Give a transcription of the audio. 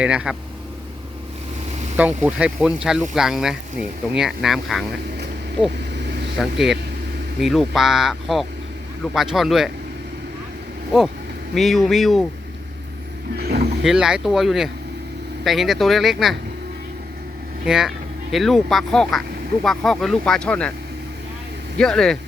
นะครับ ต้องขุดให้พ้นชั้นลูกรังนะนี่ตรงเนี้ยน้ำขังนะโอ้ สังเกต มีลูกปลาคอก ลูกปลาช่อนด้วย โอ้มีอยู่มีอยู่ เห็นหลายตัวอยู่เนี่ย แต่เห็นแต่ตัวเล็กๆนะ เนี่ยเห็นลูกปลาคอกอะลูกปลาคอกกับลูกปลาช่อนอะ เยอะเลย